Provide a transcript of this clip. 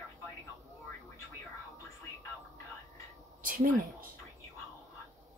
2 minutes.